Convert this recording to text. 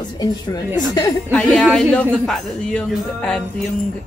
Of instruments. Yeah, I love the fact that the young